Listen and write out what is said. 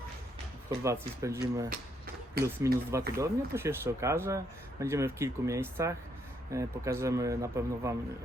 W Chorwacji spędzimy plus minus 2 tygodnie, to się jeszcze okaże. Będziemy w kilku miejscach. Pokażemy na pewno Wam,